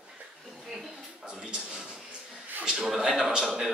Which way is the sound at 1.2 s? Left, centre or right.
Right.